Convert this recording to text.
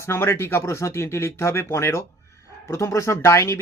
নম্বরে টিকা প্রশ্ন 3টি লিখতে হবে। 15। প্রথম প্রশ্ন, ডাইনি।